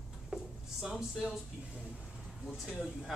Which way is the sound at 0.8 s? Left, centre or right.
Centre.